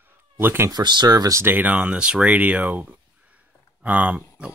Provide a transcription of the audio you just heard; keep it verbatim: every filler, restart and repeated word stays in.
Looking for service data on this radio. Um,